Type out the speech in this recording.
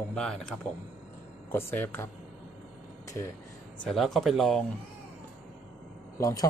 งได้นะครับผม กด save ครับ โอเค เสร็จแล้วก็ไปลองช่อง